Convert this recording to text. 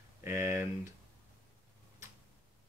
And